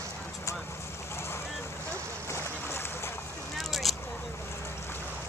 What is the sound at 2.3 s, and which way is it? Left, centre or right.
Boat, left.